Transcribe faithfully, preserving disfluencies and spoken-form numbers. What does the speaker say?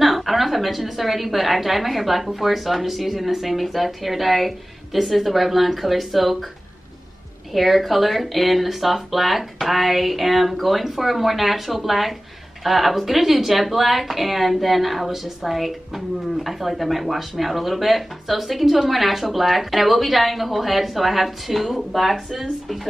No, I don't know if I mentioned this already, but I've dyed my hair black before, so I'm just using the same exact hair dye. This is the Revlon ColorSilk hair color in soft black. I am going for a more natural black. Uh, I was gonna do jet black, and then I was just like, mm, I feel like that might wash me out a little bit. So sticking to a more natural black, and I will be dyeing the whole head, so I have two boxes because